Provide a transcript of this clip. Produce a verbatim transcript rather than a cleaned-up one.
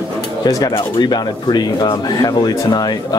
You guys got out rebounded pretty um, heavily tonight.